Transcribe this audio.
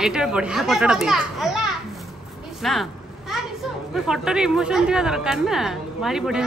ଏଇଟା ବଢିଆ ଫଟୋଟା ଦେଇଛି ନା, ଫଟୋରେ ଇମୋସନ ଥିବା ଦରକାର ନା, ଭାରି ବଢିଆ।